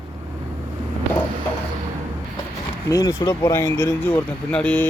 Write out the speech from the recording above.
மீன் சுட போகிறாங்கன்னு தெரிஞ்சு ஒருத்தன் பின்னாடியே.